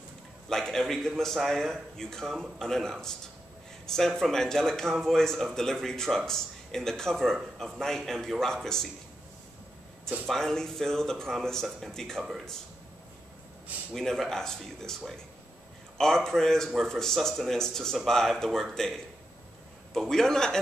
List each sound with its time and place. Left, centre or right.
0.5 s speech: centre
10.2 s speech: centre
13.9 s speech: centre